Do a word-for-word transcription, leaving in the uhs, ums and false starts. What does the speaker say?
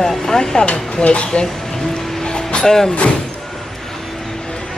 I have a question. Um,